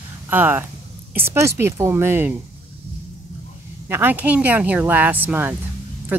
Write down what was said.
It's supposed to be a full moon. Now, I came down here last month for